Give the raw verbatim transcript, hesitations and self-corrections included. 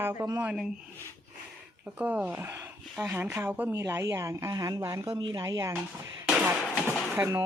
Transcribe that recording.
าวก็หม้อหนึ่ง แล้วก็ อาหารคาวก็มีหลายอย่าง อาหารหวานก็มีหลายอย่างผักขนม